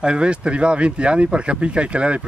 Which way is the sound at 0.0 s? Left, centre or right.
Right.